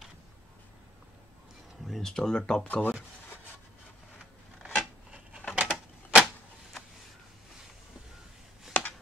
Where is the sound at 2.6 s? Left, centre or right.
Left.